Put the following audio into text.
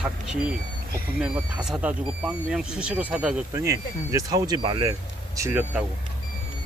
바퀴 거품 내는 거 다 사다 주고 빵 그냥 수시로 사다 줬더니 이제 사오지 말래, 질렸다고.